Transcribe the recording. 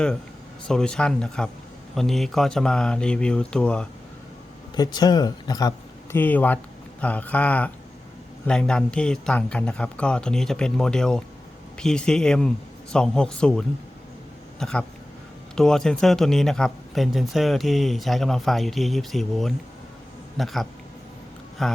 Solution นะครับ วันนี้ก็จะมารีวิวตัว Pressure นะครับ ที่วัด ค่า แรงดันที่ต่างกันนะครับ ก็ตัวนี้จะเป็นโมเดล PCM 260 นะครับ ตัวเซ็นเซอร์ตัวนี้นะครับ เป็นเซ็นเซอร์ที่ใช้กำลังไฟอยู่ที่ 24 โวลต์ นะครับ